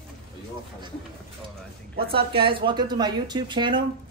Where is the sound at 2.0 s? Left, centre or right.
Centre.